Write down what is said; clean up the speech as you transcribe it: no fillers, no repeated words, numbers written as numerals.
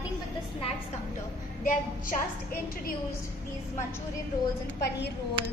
With the snacks counter, they have just introduced these Manchurian rolls and paneer rolls.